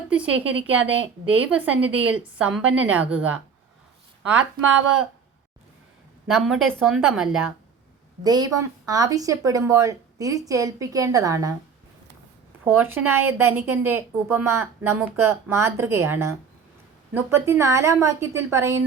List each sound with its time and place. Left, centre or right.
1.3 s a woman's voice: centre
4.6 s speech: right
6.2 s a woman's voice: centre
8.2 s a woman's voice: centre
12.6 s a woman's voice: centre